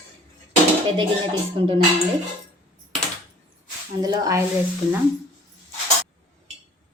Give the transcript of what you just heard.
పెద్ద గిన్నె తీసుకుంటున్నానండి. అందులో ఆయిల్ వేసుకుందాం.